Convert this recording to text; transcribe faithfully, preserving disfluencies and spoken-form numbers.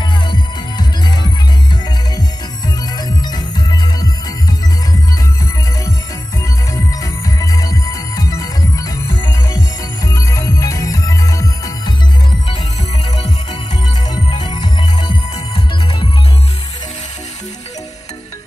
(no speech)